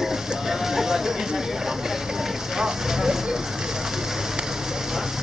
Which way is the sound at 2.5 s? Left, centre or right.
Centre.